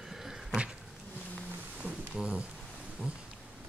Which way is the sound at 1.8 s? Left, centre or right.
Right.